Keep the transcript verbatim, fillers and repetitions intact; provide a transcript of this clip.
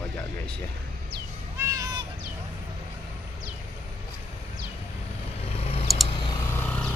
Aja guys ya.